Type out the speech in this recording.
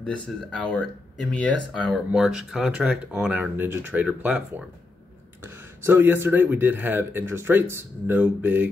This is our MES, our March contract on our NinjaTrader platform. So yesterday we did have interest rates, no big